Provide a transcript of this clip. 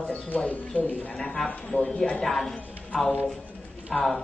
จะช่วยเหลือนะครับ โดยที่อาจารย์เอา